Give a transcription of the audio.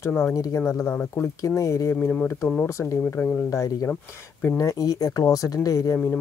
ഒന്ന് അറിഞ്ഞിരിക്കാൻ നല്ലതാണ്. കുളിക്കുന്ന ഏരിയ മിനിമം ഒരു 90 സെൻറ്റിമീറ്റർ എങ്കിലും ഉണ്ടായിരിക്കണം. പിന്നെ ഈ ക്ലോസറ്റിന്റെ ഏരിയ മിനിമം